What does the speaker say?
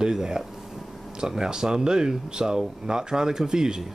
Do that. So now some do, so not trying to confuse you.